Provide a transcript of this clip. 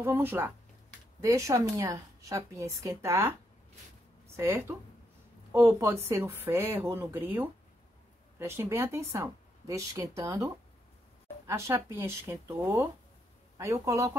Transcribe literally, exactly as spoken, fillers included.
Vamos lá. Deixo a minha chapinha esquentar, certo? Ou pode ser no ferro ou no grill. Prestem bem atenção. Deixa esquentando. A chapinha esquentou. Aí eu coloco